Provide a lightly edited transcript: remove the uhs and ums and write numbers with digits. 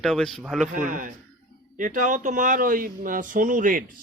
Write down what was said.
এটাও বেশ ভালো ফুল। হ্যাঁ, এটাও তোমার ওই সোনু রেড।